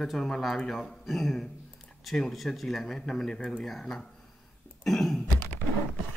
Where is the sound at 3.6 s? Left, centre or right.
Centre.